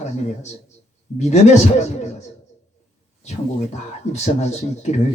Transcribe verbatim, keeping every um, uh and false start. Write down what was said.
사람이 되어서, 믿음의 사람이 되어서 천국에 다 입성할 수 있기를.